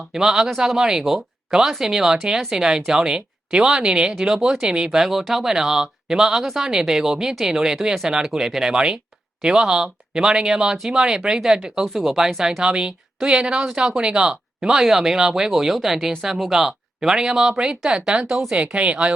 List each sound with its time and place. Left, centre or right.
0.1 s speech: centre